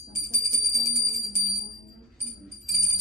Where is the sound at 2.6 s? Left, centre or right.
Centre.